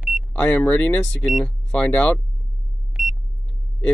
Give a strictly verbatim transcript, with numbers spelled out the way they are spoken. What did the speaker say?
I M readiness, you can find out if